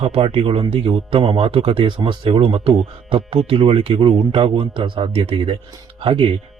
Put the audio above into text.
ಸಹಪಾಠಿಗಳೊಂದಿಗೆ ಉತ್ತಮ ಮಾತುಕತೆಯ ಸಮಸ್ಯೆಗಳು ಮತ್ತು ತಪ್ಪು ತಿಳುವಳಿಕೆಗಳು ಉಂಟಾಗುವಂತಹ ಸಾಧ್ಯತೆ ಇದೆ. ಹಾಗೆ.